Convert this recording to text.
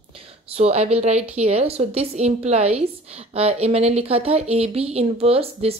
So I will write here. So this implies, मैंने लिखा था AB inverse this.